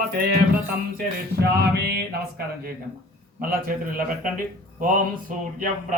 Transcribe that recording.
తే వ్రతం చరిష్యామి. నమస్కారం చేయండి అమ్మ. మళ్ళా చేతులు ఇలా పెట్టండి. ఓం సూర్యవ్రత.